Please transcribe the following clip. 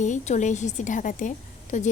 চলে এসেছি ঢাকাতে। তো।